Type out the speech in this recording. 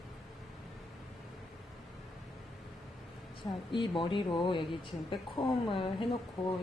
자, 이 머리로 여기 지금 백콤을 해놓고.